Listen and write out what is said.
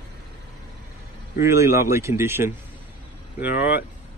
Really lovely condition. All right.